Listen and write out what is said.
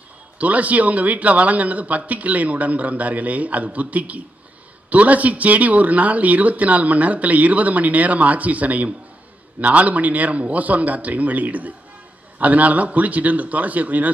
துளசி அவங்க வீட்டில் வழங்கினது பக்திக்கிள்ளையின் உடன் பிறந்தார்களே, அது புத்திக்கு. துளசி செடி ஒரு நாள் 24 மணி நேரத்தில் 20 மணி நேரம் ஆக்சிஜனையும் 4 மணி நேரம் ஓசோன் காற்றையும் வெளியிடுது. அதனால தான் குளிச்சுட்டு இந்த துளசியை கொஞ்ச நேரம்.